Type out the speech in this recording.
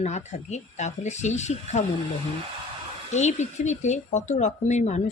না থাকে, তাহলে সেই শিক্ষা মূল্যহীন। এই পৃথিবীতে কত রকমের মানুষ।